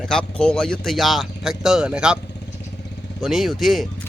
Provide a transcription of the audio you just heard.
นะครับโครงอยุธยาแทรกเตอร์นะครับ ตัวนี้อยู่ที่